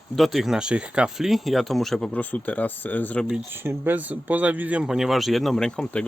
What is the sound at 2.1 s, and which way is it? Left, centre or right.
Speech, left.